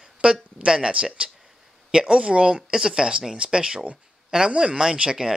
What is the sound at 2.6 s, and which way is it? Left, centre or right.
Speech, right.